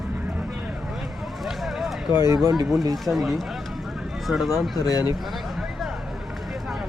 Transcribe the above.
काळी भांडी बुंडी चांगली, सडात अंतर आहे आणि.